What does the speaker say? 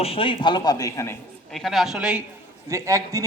অবশ্যই ভালো পাবে এখানে। এখানে আসলেই যে একদিনে।